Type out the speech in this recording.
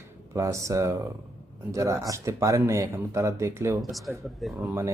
Plus যারা আসতে পারেন নাই এখনো তারা দেখলেও মানে।